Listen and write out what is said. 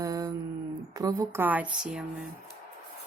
провокаціями.